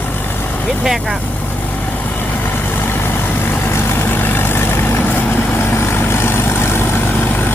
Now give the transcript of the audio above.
มิดแท็กอะ